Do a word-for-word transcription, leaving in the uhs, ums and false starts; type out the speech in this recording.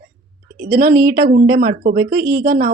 ಇದನ್ನು ನೀಟಾಗಿ ಉಂಡೆ ಮಾಡ್ಕೋಬೇಕು. ಈಗ ನಾವು.